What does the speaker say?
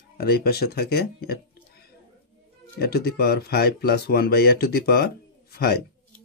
আর এই পাশে থাকে a to the power five plus one by a to the power five।